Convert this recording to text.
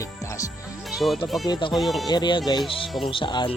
Ligtas. So ipapakita ko yung area guys kung saan.